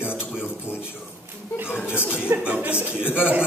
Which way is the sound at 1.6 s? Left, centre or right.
Left.